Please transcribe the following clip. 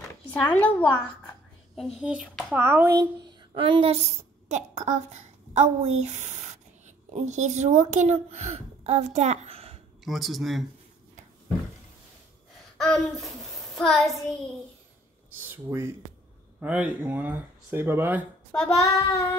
He's on the rock and he's crawling on the stick of a leaf. And he's looking of that. What's his name? Fuzzy. Sweet. All right, you want to say bye-bye? Bye-bye.